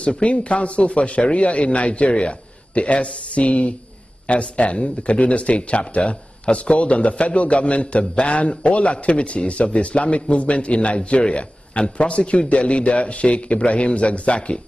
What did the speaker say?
Supreme Council for Sharia in Nigeria, the SCSN, the Kaduna State chapter, has called on the federal government to ban all activities of the Islamic movement in Nigeria and prosecute their leader, Sheikh Ibrahim Zakzaky.